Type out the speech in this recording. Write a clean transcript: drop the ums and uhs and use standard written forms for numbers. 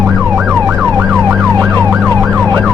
(no speech)